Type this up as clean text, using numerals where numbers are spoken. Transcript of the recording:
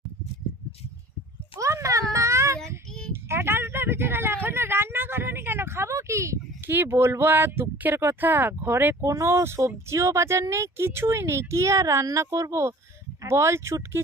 ও মাম্মা, 11টা বেজে গেল, এখনো রান্না করোনি কেন? খাবো কি? কি বলবো আর দুঃখের কথা, ঘরে কোনো সবজিও বাজার নেই, কিছুই নেই, কি আর রান্না করব বল ছুটকি।